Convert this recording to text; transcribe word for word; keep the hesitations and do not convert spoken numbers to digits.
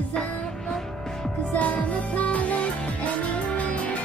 Cause I'm a, cause I'm a pilot anyway.